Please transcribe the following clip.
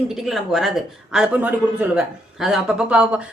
கிட்டிங்கில் நமக்கு வராது. அதை போய் நோண்டி கொடுக்க சொல்லுவேன். அது அப்பப்போ.